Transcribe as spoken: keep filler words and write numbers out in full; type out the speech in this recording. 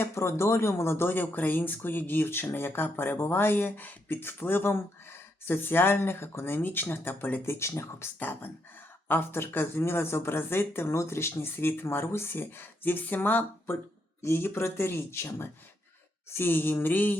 Про долю молодої української дівчини, яка перебуває під впливом соціальних, економічних та політичних обставин. Авторка зуміла зобразити внутрішній світ Марусі зі всіма її протиріччями, всі її мрії.